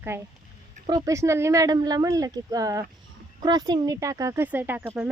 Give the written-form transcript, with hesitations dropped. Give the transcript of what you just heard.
काय प्रोफेशनली मॅडमला म्हणलं की क्रॉसिंगनी टाका, कसं टाका, पण.